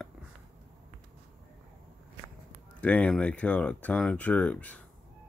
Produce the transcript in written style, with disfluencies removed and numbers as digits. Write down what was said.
Damn, they killed a ton of troops.